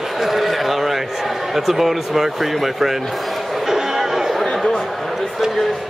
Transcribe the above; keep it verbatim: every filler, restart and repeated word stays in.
All right, that's a bonus mark for you, my friend. What are you doing?